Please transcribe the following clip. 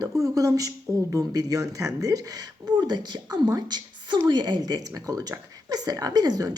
Uygulamış olduğum bir yöntemdir. Buradaki amaç sıvıyı elde etmek olacak. Mesela biraz önce